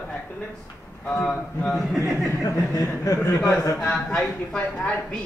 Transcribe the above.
Actornets because if I add B,